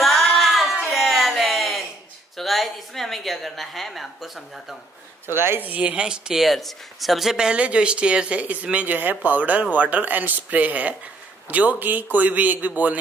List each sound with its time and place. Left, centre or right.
0.0 s a sound: centre
2.3 s a woman's voice: centre
5.3 s speech: right